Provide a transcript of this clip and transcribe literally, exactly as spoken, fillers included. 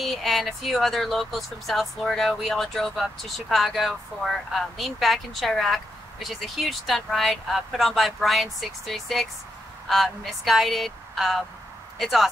And a few other locals from South Florida, we all drove up to Chicago for uh, Lean Back in Chiraq, which is a huge stunt ride uh, put on by Brian six three six, uh, Misguided. Um, it's awesome.